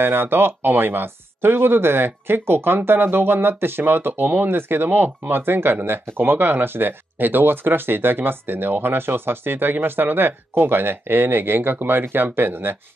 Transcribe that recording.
いなと思います。ということでね、結構簡単な動画になってしまうと思うんですけども、まあ、前回のね、細かい話で、動画作らせていただきますってね、お話をさせていただきましたので、今回ね、ANA 減額マイルキャンペーンのね、